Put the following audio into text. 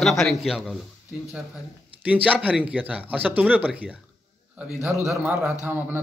कितना फायरिंग किया होगा वो लोग? 3-4 फायरिंग। 3-4 फायरिंग किया था और सब तुम्हारे ऊपर किया? अब इधर उधर मार रहा था, हम अपना।